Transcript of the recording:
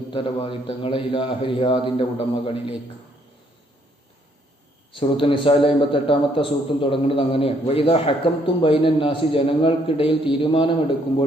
ഉത്തരവാദിത്തങ്ങളെ, ഇലാ അഹ്ലിഹാ, അതിന്റെ ഉടമകളിലേക്ക്. സൂറത്ത് നിസായിലെ 58-ാമത്തെ സൂക്തം തുടങ്ങുന്നത് അങ്ങനെയാണ്. വഇദാ ഹക്കംതും ബൈനന്നാസി, ജനങ്ങൾക്കിടയിൽ തീരുമാനമെടുക്കുമ്പോൾ,